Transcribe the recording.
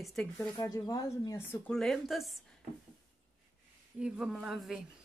Tem que trocar de vaso, minhas suculentas. E vamos lá ver.